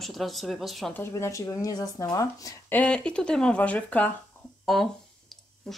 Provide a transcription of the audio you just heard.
Muszę od razu sobie posprzątać, bo inaczej bym nie zasnęła. I tutaj mam warzywka. O, muszę.